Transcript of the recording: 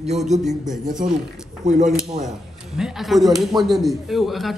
Nyɛ ɔ́ jó bǐ un gbɛ, nyɛ sɔ́ ɖo xwe lɔ lin kpɔ́n wɛ ǎ. Mais xwe ɖě ɔ́ lin kpɔ́n jɛ́n ɖe. Éo, a ka